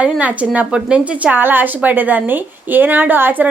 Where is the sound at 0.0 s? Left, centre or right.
Centre.